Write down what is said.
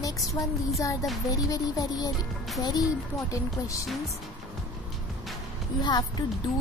Next one, these are the very, very, very, very important questions. You have to do.